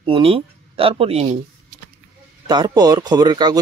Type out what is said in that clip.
উনি, তারপর ইনি। তারপর খবরের কাগজ।